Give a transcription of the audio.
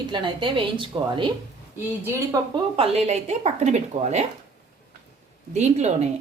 ఇట్లనైతే వేయించుకోవాలి. ఈ జీడిపప్పు పల్లీలు అయితే పక్కన పెట్టుకోవాలి. దీంట్లోనే